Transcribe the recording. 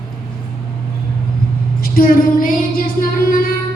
Store రూమ్లో ఏం చేస్తున్నారు నాన్న?